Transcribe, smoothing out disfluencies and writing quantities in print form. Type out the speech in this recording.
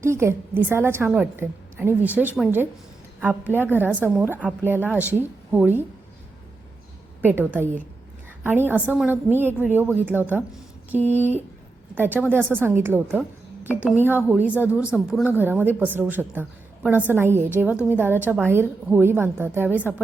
ठीक आहे, दिसायला छान वाटतं आणि विशेष म्हणजे आपल्या घरासमोर आपल्याला अशी होळी पेटवता येईल. आणि असं म्हणत मी एक व्हिडिओ बघितला होता की त्याच्यामध्ये असं सांगितलं होतं की तुम्ही हा होळीचा धूर संपूर्ण घरामध्ये पसरवू शकता, पण असं नाही आहे. जेव्हा तुम्ही दाराच्या बाहेर होळी बांधता त्यावेळेस आपण